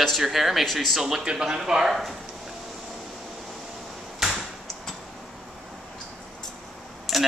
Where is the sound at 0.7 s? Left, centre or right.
Centre.